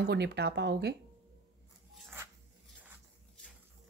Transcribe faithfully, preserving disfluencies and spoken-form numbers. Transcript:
को निपटा पाओगे।